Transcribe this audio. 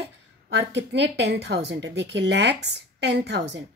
और कितने 10,000 है। देखिए लैक्स 10,000।